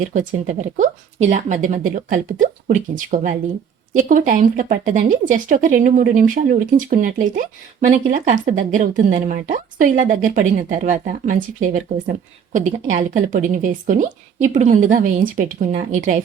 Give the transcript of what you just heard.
దగ్గరకు వచ్చేంత వరకు ఇలా మధ్య మధ్యలో కలుపుతూ ఉడికించుకోవాలి. ఎక్కువ టైం కూడా పట్టదండి. జస్ట్ ఒక 2-3 నిమిషాలు ఉడికించుకున్నట్లయితే మనకి ఇలా కాస్త దగ్గర అవుతుందనమాట. సో ఇలా దగ్గర పడిన తర్వాత మంచి ఫ్లేవర్ కోసం కొద్దిగా యాలకుల పొడిని వేసుకొని ఇప్పుడు ముందుగా వేయించి పెట్టుకున్న ఈ డ్రై